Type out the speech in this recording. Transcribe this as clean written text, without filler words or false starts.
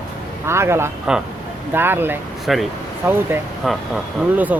ಆಗಲ, ದಾರ್ಲೆ, ಸೌತೆ, ಮುಳ್ಳು.